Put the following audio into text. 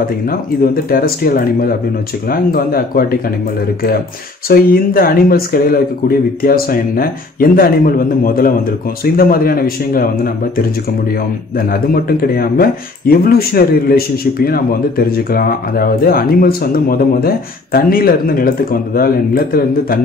பார்த்தீங்கன்னா இது வந்து டெரஸ்ட்ரியல் அனிமல் அப்படின்னு வச்சுக்கலாம். இங்கே வந்து அக்வாட்டிக் அனிமல் இருக்குது. ஸோ இந்த அனிமல்ஸ்க்கு இடையில இருக்கக்கூடிய வித்தியாசம் என்ன, எந்த அனிமல் வந்து முதல்ல வந்திருக்கும், ஸோ இந்த மாதிரியான விஷயங்களை வந்து நம்ம தெரிஞ்சுக்க முடியும். தென் அது மட்டும் கிடையாம எவல்யூஷனரி ரிலேஷன்ஷிப்பையும் நம்ம வந்து தெரிஞ்சுக்கலாம். அதாவது அனிமல்ஸ் வந்து மொத தண்ணியில இருந்து நிலத்துக்கு வந்ததா இல்லை நிலத்திலிருந்து தண்ணி.